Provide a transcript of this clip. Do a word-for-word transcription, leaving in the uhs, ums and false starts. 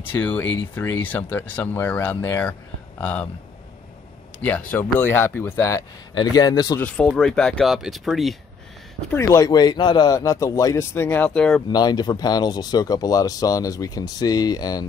eighty-three, something, somewhere around there. Um, yeah, so really happy with that. And again, this will just fold right back up. It's pretty, it's pretty lightweight, not, uh, not the lightest thing out there. Nine different panels will soak up a lot of sun, as we can see, and